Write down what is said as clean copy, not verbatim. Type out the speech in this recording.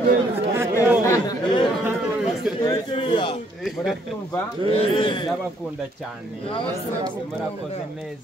Murabyumva, ndabakunda cyane, murakoze neza.